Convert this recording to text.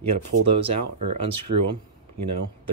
You got to pull those out or unscrew them, you know.